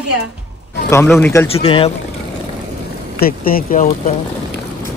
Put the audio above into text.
तो हम लोग निकल चुके हैं, अब देखते हैं क्या होता है।